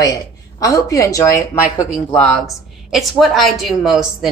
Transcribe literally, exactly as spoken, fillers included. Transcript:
It. I hope you enjoy my cooking vlogs. It's what I do most than